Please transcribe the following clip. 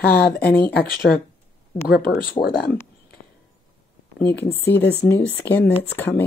Have any extra grippers for them. And you can see this new skin that's coming.